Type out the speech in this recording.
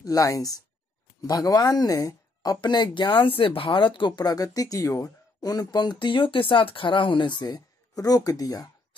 lines. भगवान ने अपने ज्ञान से भारत को प्रगति की ओर उन पंक्तियों के साथ खड़ा होने से रोक दिया।